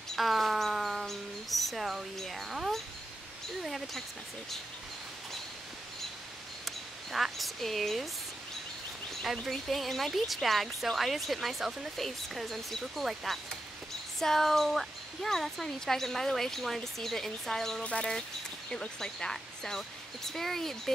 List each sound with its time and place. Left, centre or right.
0.1 s a sound: centre
0.7 s a sound: centre
2.1 s speech: centre
6.6 s speech: centre
9.2 s speech: centre
14.2 s speech: centre
17.8 s speech: left; by 20.9 s centre